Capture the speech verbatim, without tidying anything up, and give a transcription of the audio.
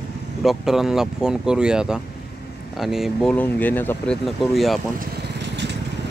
डॉक्टरांना फोन करूया आता आणि बोलवून घेण्याचा प्रयत्न करूया आपण.